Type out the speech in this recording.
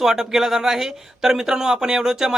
वाटप केला जाणार आहे. तर मित्रांनो, आपण या व्हिडिओच्या